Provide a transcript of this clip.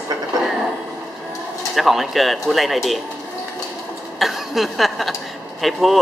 เจ้าของวันเกิดพูดอะไรหน่อยดี ให้พูด